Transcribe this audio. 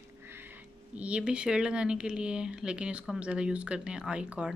ये भी शेड लगाने के लिए, लेकिन इसको हम ज़्यादा यूज़ करते हैं आई कॉर्नर।